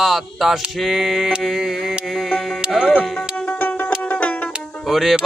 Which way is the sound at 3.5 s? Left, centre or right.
Left.